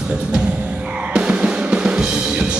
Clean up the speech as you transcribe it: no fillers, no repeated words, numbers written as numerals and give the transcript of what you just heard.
Met mij.